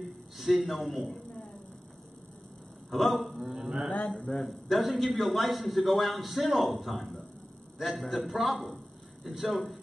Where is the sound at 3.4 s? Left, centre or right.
Centre.